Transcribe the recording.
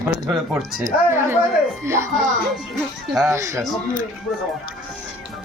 ঝরে ঝরে পড়ছে। হ্যাঁ, আসছে আসছে।